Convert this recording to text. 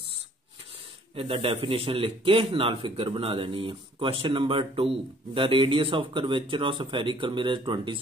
ایہدا ڈیفینیشن لکھ کے نال فگر بنا دینی ہے۔ Question number 2، the radius of curvature of spherical mirror 20۔